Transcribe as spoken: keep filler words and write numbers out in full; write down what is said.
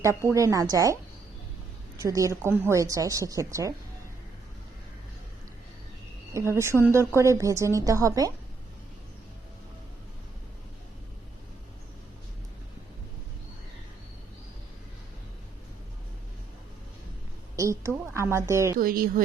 এটা পুড়ে না যায়, যদি এরকম হয়ে যায় সেক্ষেত্রে এভাবে সুন্দর করে ভেজে নিতে হবে। এই তো আমাদের তৈরি হয়ে।